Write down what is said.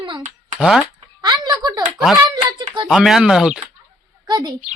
मग हा. आणलं कुठं? कुठं आणलं चिकन? आम्ही आणणार आहोत. कधी?